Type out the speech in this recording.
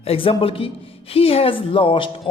Example কি? He has lost.